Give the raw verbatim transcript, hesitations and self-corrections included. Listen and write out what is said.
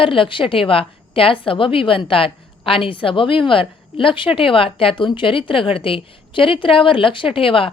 लक्ष ठेवा, त्या सबबी बनतात आणि सबबींवर लक्ष ठेवा, त्यातून चरित्र घडते. चरित्रावर लक्ष ठेवा.